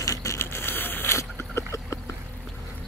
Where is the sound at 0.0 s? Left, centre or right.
Left.